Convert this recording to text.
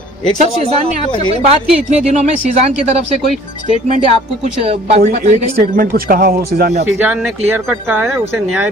एक सर, शीजान ने आपसे कोई बात की इतने दिनों में? शीजान की तरफ से कोई स्टेटमेंट या आपको कुछ बात कोई एक स्टेटमेंट कुछ कहा हो शीजान ने? शीजान ने क्लियर कट कहा है उसे न्याय।